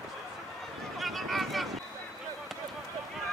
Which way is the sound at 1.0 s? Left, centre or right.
Centre.